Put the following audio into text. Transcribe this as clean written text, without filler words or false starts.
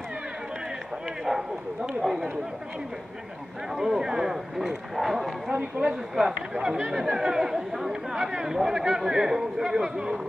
Dobry biega. Sami koledzy z klasy.